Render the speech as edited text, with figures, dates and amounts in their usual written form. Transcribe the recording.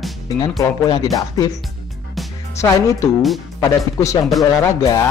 dengan kelompok yang tidak aktif. Selain itu, pada tikus yang berolahraga,